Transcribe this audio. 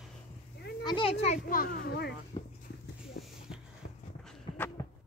I need to try popcorn.